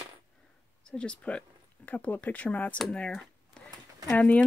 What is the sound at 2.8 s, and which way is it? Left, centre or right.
Speech, centre.